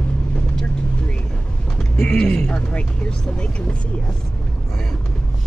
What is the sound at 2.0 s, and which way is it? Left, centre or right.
Speech, centre.